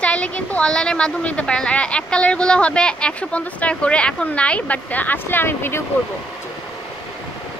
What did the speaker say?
চাইলে কিন্তু অনলাইনের মাধ্যমে নিতে পারেন। আর এক কালারগুলো হবে 150 টাকা করে, এখন নাই, বাট আসলে আমি ভিডিও করব।